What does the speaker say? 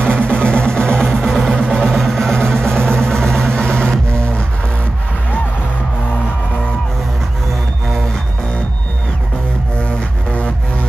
(no speech)